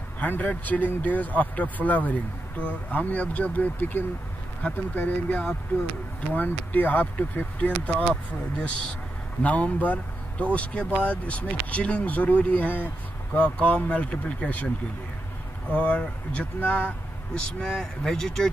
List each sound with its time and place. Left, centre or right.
0.2 s speech: left
15.7 s speech: centre